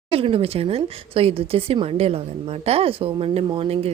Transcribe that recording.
Welcome to my channel. So ఇది వచ్చేసి Monday log అనమాట. So Monday morning.